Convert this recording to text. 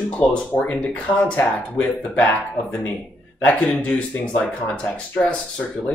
Close or into contact with the back of the knee. That could induce things like contact stress, circulation.